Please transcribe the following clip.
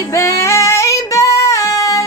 Baby.